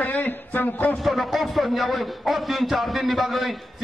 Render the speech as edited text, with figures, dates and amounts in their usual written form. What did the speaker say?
Chwng kosto no kosto hinyawi o 3-4 din ni bagwi.